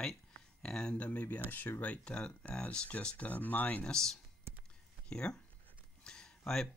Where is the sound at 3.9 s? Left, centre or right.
Centre.